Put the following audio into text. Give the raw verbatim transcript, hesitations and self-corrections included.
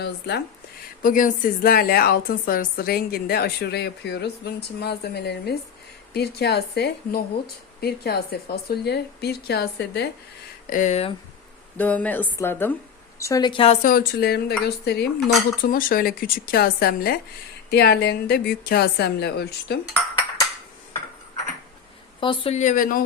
Özlem. Bugün sizlerle altın sarısı renginde aşure yapıyoruz. Bunun için malzemelerimiz bir kase nohut, bir kase fasulye, bir kase de e, dövme ısladım. Şöyle kase ölçülerimi de göstereyim. Nohutumu şöyle küçük kasemle, diğerlerini de büyük kasemle ölçtüm. Fasulye ve nohut.